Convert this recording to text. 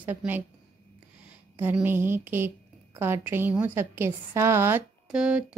सब मैं घर में ही केक काट रही हूँ सबके साथ। तो।